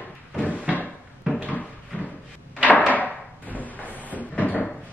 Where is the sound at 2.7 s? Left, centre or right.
Left.